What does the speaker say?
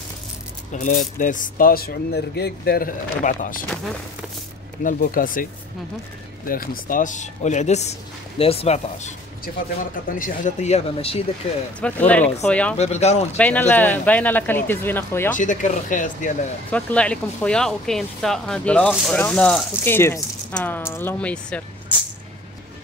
الغليظ داير 16، وعندنا الرقيق داير 14. عندنا ال pois cassés داير 15، والعدس داير 17. أختي فاطمة راه كطوني شي حاجة طيابه، ماشي داك. تبارك الله عليك خويا. بال garantie. باينة la qualité زوينة خويا. ماشي داك الرخيص ديال. تبارك الله عليكم خويا. وكاين حتى هذه وعندنا وكاين هذه. اللهم يسر.